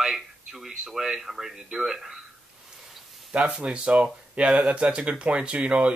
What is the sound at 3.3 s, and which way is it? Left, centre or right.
Speech, right.